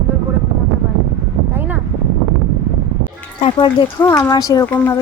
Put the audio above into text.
সুন্দর করে ঘুমোতে পারে, তাই না? তারপর দেখো আমার সেরকমভাবে।